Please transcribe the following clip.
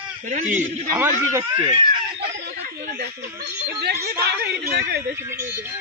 কি আমার কি করছে?